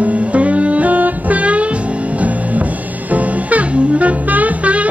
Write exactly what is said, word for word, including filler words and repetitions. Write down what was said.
(no speech)